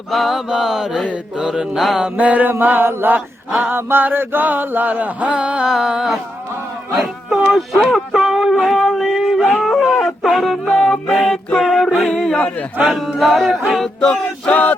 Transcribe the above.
বাবা রে, তোর নামের মালা আমার গলার হার। তো শত আল্লাহ তোর নামে করিয়া আল্লাহর কত।